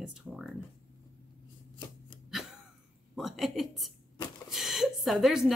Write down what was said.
Is torn. What? So there's